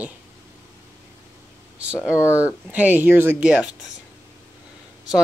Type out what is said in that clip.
So, or, hey, here's a gift. So